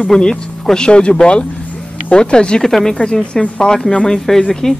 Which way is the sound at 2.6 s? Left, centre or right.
Centre.